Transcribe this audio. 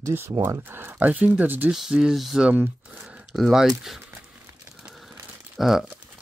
This one, I think that this is like